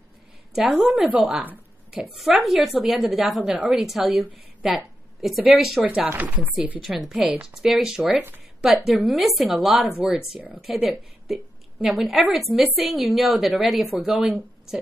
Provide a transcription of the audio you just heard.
Dahu mevoah. Okay, from here till the end of the daf, I'm going to already tell you that it's a very short daf, you can see if you turn the page. It's very short, but they're missing a lot of words here, okay? Now, whenever it's missing, you know that already if we're going to